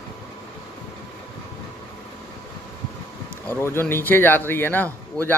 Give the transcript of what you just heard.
और वो जो नीचे जा रही है ना, वो जा।